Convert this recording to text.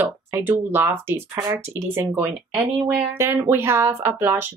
So I do love this product. It isn't going anywhere. Then we have a blush